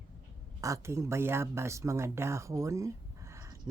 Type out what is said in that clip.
Aking bayabas, mga dahon.